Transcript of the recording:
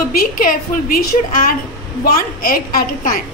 So be careful, we should add one egg at a time.